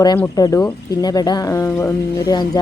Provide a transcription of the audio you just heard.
കുറേ മുട്ടയിടും. പിന്നെ ഇവിടെ ഒരു 5.